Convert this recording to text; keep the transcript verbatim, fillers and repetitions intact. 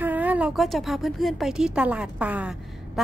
เราก็จะพาเพื่อนๆไปที่ตลาดป่า